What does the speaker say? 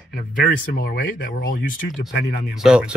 In a very similar way that we're all used to, depending on the environment.